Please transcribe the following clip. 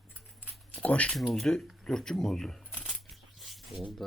Kaç gün oldu? 4 gün mü oldu? Oldu.